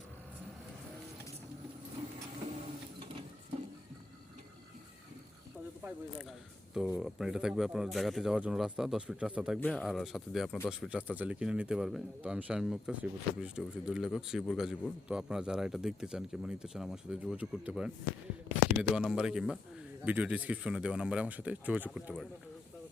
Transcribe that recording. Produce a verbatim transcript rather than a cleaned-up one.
তো আপনার এটা থাকবে আপনার জায়গাতে যাওয়ার জন্য রাস্তা, দশ ফিট রাস্তা থাকবে, আর সাথে দিয়ে আপনার দশ ফিট রাস্তা চাইলে কিনে নিতে পারবে। তো আমি শামীম মুক্তার, শ্রীপুর সাব রেজিস্ট্রি অফিসের দলিল লেখক, শ্রীপুর, গাজীপুর। তো আপনারা যারা এটা দেখতে চান কিংবা নিতে চান আমার সাথে যোগাযোগ করতে পারেন স্ক্রিনে দেওয়া নাম্বারে কিংবা ভিডিও ডিসক্রিপশনে দেওয়া নাম্বারে আমার সাথে যোগাযোগ করতে পারেন।